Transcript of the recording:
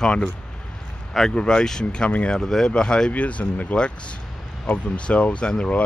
Kind of aggravation coming out of their behaviours and neglects of themselves and the